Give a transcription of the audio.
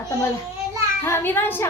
आता मला, हा मिरांशा.